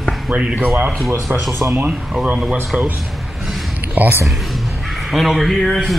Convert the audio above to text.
Ready to go out to a special someone over on the West Coast. Awesome. And over here, this